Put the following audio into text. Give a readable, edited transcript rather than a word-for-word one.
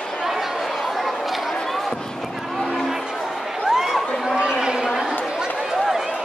Good morning, everyone.